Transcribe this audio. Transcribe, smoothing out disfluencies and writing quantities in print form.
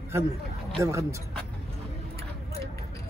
خدمي دابا خدمتك.